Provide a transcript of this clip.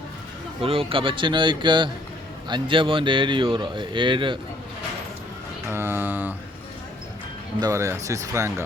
ഒരു കപ്പച്ചിനോയ്ക്ക് 5.7 യൂറോ, 7 എന്താ പറയുക, സ്വിസ് ഫ്രാങ്ക്.